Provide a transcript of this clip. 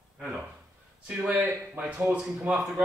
And up. See the way my toes can come off the ground?